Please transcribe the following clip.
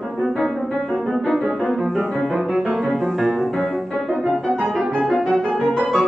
(no speech)